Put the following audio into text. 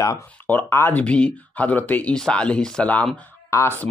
और आज भी हज़रत ईसा अलैहिस्सलाम आसमान।